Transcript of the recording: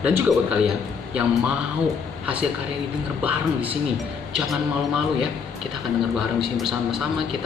Dan juga buat kalian yang mau hasil karya didengar bareng di sini, jangan malu-malu ya. Kita akan dengar bareng di sini bersama-sama. Kita